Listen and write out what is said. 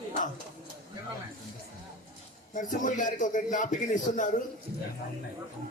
నరసింహులు గారికి ఒక జ్ఞాపికని ఇస్తున్నారు.